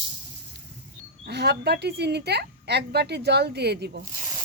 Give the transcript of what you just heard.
Half বাটি চিনিতে এক বাটি জল দিয়ে দিব।